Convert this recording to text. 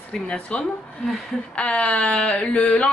Discrimination. Le